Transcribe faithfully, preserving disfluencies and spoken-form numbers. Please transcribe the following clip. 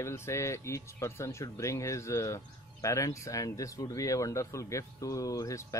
I will say each person should bring his uh, parents, and this would be a wonderful gift to his parents.